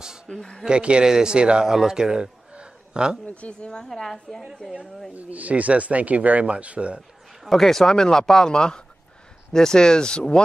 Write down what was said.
¿Qué quiere decir a los que? ¿Ah? Muchísimas gracias. Que Dios los bendiga. She says thank you very much for that. Okay, so I'm in La Palma. This is one.